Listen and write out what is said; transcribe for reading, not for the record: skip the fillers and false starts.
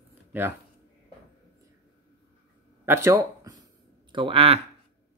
Được. Đáp số câu A.